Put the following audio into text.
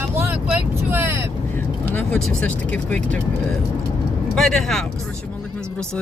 I want a Kwik Trip. Вона хоче все ж таки в Kwik Trip. By the house. Коротше, малих ми збросили.